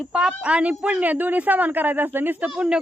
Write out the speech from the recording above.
पाप आणि पुण्य दोन्ही समान करायचं असतं. नुसतं पुण्य.